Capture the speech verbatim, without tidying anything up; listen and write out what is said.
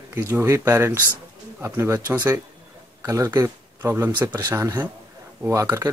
कि जो भी पेरेंट्स अपने बच्चों से कलर के प्रॉब्लम से परेशान हैं, वो आकर के।